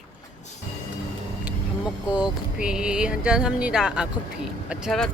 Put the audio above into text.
밥 먹고 커피 한잔 합니다. 아, 커피. 마차라.